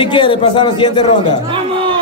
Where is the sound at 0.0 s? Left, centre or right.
Centre.